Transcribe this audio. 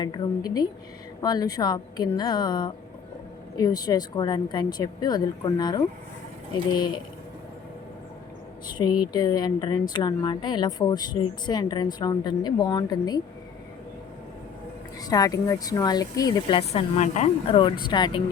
బెడ్రూమ్కి వాళ్ళు షాప్ కింద యూజ్ చేసుకోవడానికి అని చెప్పి వదులుకున్నారు. ఇది స్ట్రీట్ ఎంట్రన్స్లో అనమాట. ఇలా 4 స్ట్రీట్స్ ఎంట్రన్స్లో ఉంటుంది, బాగుంటుంది. స్టార్టింగ్ వచ్చిన వాళ్ళకి ఇది ప్లస్ అనమాట, రోడ్ స్టార్టింగ్.